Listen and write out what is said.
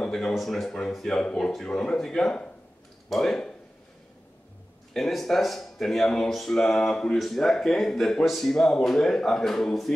Tengamos una exponencial por trigonométrica, ¿vale? En estas teníamos la curiosidad que después se iba a volver a reproducir.